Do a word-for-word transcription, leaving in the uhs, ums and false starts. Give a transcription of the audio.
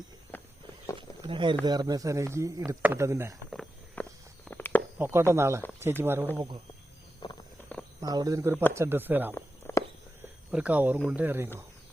പിന്നെ ഹരിതകർമ്മസേനയ്ക്ക് എടുത്തിട്ട് അതിനെ പൊക്കോട്ടെ. നാളെ ചേച്ചിമാരോട് പൊക്കോ. നാളെ നിനക്കൊരു പച്ച ഡ്രസ്സ് തരാം. ഒരു കവറും കൊണ്ട് ഇറങ്ങിക്കോ.